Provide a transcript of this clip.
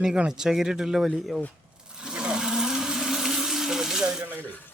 ചകിരിട്ടുള്ള വലി. ഓ. വലിയ ചകിരിയുണ്ടെങ്കിലേ.